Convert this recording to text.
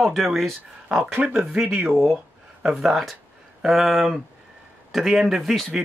I'll do is I'll clip a video of that to the end of this video.